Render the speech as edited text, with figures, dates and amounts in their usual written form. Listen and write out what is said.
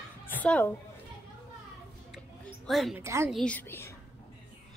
So, where my dad needs to be.